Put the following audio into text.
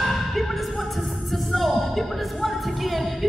People just want to sow. People just wanted to give.